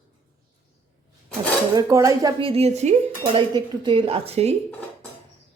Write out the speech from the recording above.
আচ্ছা, এবার কড়াই চাপিয়ে দিয়েছি, কড়াইতে একটু তেল আছেই।